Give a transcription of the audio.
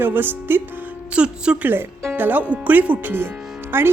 व्यवस्थित चुटचुटलं आहे, त्याला उकळी फुटली आहे. आणि